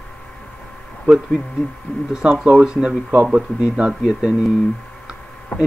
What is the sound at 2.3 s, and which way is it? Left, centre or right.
Speech, right.